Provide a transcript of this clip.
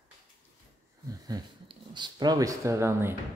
С правой стороны.